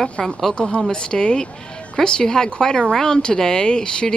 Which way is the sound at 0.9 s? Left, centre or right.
Left.